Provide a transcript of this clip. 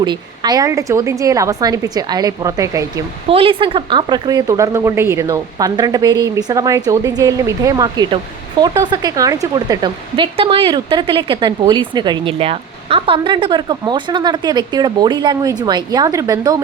അയാളുടെ ചോദ്യം ചെയ്യൽ അവസാനിപ്പിച്ച് അയാളെ പുറത്തേക്ക് അയക്കും. പോലീസ് സംഘം ആ പ്രക്രിയ തുടർന്നുകൊണ്ടേയിരുന്നു. 12 പേരെയും വിശദമായ ചോദ്യം ചെയ്യലിന് വിധേയമാക്കിയിട്ടും ഫോട്ടോസൊക്കെ കാണിച്ചു കൊടുത്തിട്ടും വ്യക്തമായ ഒരു ഉത്തരത്തിലേക്ക് എത്താൻ പോലീസിന് കഴിഞ്ഞില്ല. ആ 12 പേർക്കും മോഷണം നടത്തിയ വ്യക്തിയുടെ ബോഡി ലാംഗ്വേജുമായി യാതൊരു ബന്ധവും